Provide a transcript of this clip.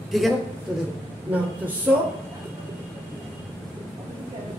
ठीक है ना। तो देखो ना, तो सो।